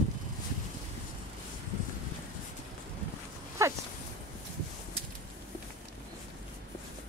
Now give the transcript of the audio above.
Chodź.